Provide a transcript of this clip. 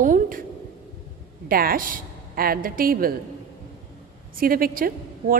Don't dash at the table. See the picture? What